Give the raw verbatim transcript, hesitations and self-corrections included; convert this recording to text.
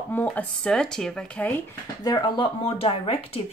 More assertive, okay? They're a lot more directive.